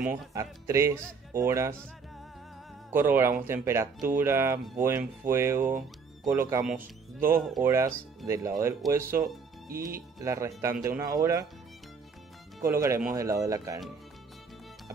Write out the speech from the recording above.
A 3 horas, corroboramos temperatura, buen fuego, colocamos 2 horas del lado del hueso y la restante una hora colocaremos del lado de la carne.